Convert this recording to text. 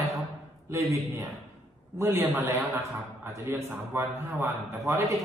ครับ Revit เนี่ย เมื่อเรียนมาแล้วนะครับ อาจจะเรียน 3 วัน 5 วัน แต่พอได้ไป